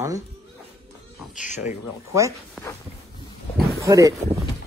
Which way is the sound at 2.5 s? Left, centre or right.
Centre.